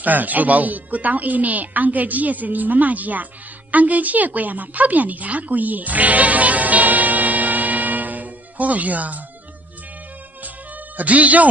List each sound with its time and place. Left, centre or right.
0.0 s a woman's voice: right
11.0 s speech: right